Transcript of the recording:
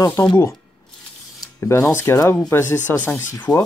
Tambour. Et ben dans ce cas-là, vous passez ça 5-6 fois.